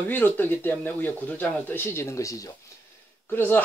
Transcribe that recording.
위로 뜨기 때문에 위에 구들장을 뜨시지는 것이죠. 그래서